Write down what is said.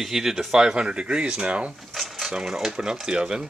Heated to 500 degrees now, so I'm going to open up the oven.